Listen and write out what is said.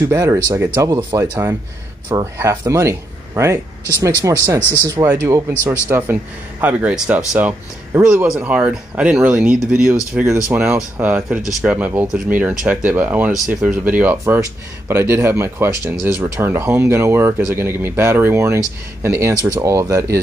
Batteries, so I get double the flight time for half the money, right? Just makes more sense. This is why I do open source stuff and hobbygrade stuff. So it really wasn't hard. I didn't really need the videos to figure this one out. I could have just grabbed my voltage meter and checked it, but I wanted to see if there was a video out first. But I did have my questions. Is return to home going to work? Is it going to give me battery warnings? And the answer to all of that is